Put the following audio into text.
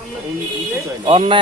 অন্যায়।